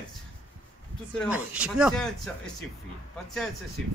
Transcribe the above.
Tutte le cose, pazienza e si infila, pazienza e si infila.